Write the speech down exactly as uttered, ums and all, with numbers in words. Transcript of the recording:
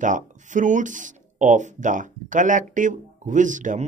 The fruits of the collective wisdom.